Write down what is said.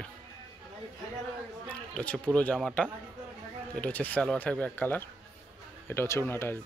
এটা হচ্ছে পুরো জামাটা, এটা হচ্ছে সালোয়ার থাকবে এক কালার, এটা হচ্ছে ওড়নাটা।